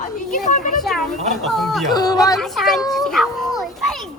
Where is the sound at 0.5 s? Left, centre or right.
Left.